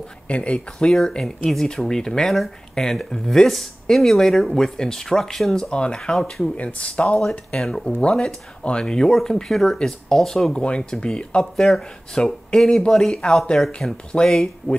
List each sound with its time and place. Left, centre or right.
0.3 s speech: left
1.5 s speech: centre
6.5 s speech: left
7.2 s speech: centre